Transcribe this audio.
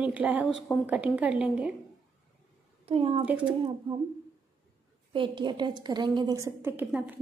निकला है उसको हम कटिंग कर लेंगे। तो यहाँ देख सकते हैं अब हम पेटी अटैच करेंगे। देख सकते हैं कितना।